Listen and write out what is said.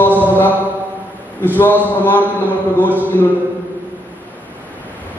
വിശ്വാസ പ്രമാണത്തിൽ നമ്മൾ പ്രഘോഷിക്കുന്നുണ്ട്.